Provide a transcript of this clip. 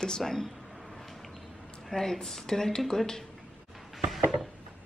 This one. Right, did I do good?